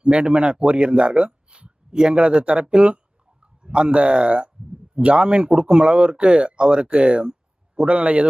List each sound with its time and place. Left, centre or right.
0.0 s a man's voice: right